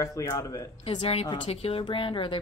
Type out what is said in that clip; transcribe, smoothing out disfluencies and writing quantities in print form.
Directly out of it. Is there any particular brand, or are they